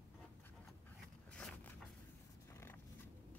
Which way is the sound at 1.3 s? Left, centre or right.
Centre.